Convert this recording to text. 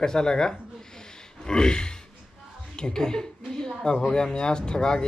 कैसा लगा, क्योंकि अब हो गया मियाज थका गया।